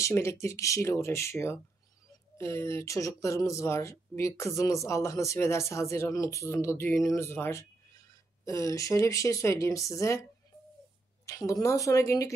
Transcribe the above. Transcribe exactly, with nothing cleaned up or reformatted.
Eşim elektrik işiyle uğraşıyor. Ee, çocuklarımız var. Büyük kızımız Allah nasip ederse Haziran'ın otuzunda düğünümüz var. Ee, şöyle bir şey söyleyeyim size. Bundan sonra günlük